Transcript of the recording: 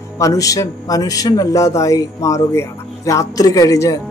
മനുഷ്യൻ മനുഷ്യനല്ലാതായി മാറുകയാണ്. രാത്രി കഴിഞ്ഞ്.